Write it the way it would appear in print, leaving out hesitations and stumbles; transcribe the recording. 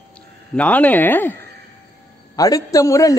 நானு அடுத்த முறை.